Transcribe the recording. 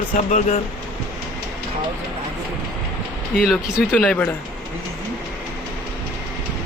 Sub burger. খাওয়ার জন্য আগে। কি হলো, কিছুই তো নাই বেড়া।